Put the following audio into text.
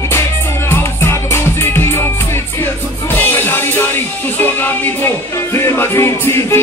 Mit Text ohne Aussage, wo sind die Jungs mit Skills und Flow? Ladidadi, so strong am Niveau, für immer Dream Team.